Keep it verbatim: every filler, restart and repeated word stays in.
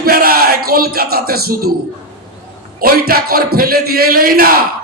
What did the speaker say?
বেড়ায় কলকাতাতে শুধু, ওইটা কর ফেলে দিয়ে এলেই না।